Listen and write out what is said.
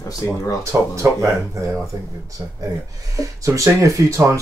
I've seen your article. Top man there, I think. It's, anyway, so we've seen you a few times.